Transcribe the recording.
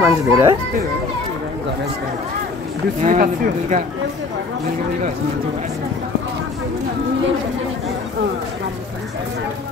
मान्छे धेरै है। बेलुका बेलुका।